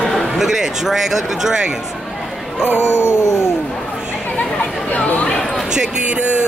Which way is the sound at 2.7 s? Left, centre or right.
Left.